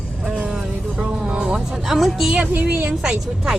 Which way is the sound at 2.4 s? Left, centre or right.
Right.